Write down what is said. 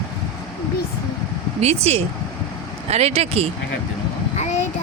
বিচি। বিচি। আর এটা কি? আর এটা।